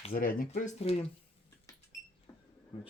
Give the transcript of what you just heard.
Зарядні пристрої.